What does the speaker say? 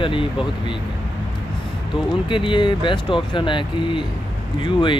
बहुत वीक है। तो उनके लिए बेस्ट ऑप्शन है कि UAE।